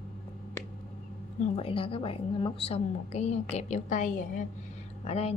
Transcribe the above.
Vậy là các bạn móc xong một cái kẹp dâu tây rồi ha. Ở đây.